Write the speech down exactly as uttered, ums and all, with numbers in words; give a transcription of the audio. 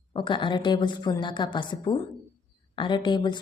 ఒక అర table spoon దాకా పసుపు, అర టేబుల్.